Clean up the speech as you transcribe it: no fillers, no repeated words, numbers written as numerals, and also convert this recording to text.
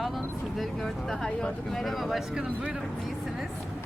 Olun, sizleri gördük, daha iyi olduk. Merhaba başkanım, buyurun, iyisiniz.